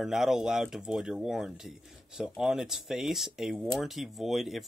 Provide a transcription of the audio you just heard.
Are not allowed to void your warranty. So on its face, a warranty void if